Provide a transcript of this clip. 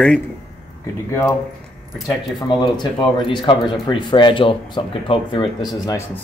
Great. Good to go. Protect you from a little tip over. These covers are pretty fragile. Something could poke through it. This is nice and